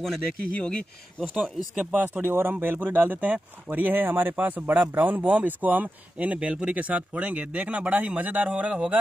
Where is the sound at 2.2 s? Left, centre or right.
Right.